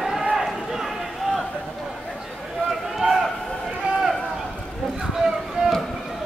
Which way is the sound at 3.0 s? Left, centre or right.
Centre.